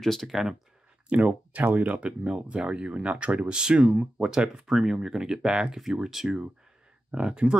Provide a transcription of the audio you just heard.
Just to kind of, tally it up at melt value and not try to assume what type of premium you're going to get back if you were to convert.